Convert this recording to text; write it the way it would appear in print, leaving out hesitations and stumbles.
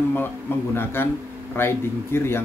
Menggunakan riding gear yang